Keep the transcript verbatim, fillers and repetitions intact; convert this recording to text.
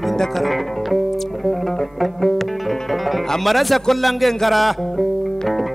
Dakara. Amarasa kollangen kara.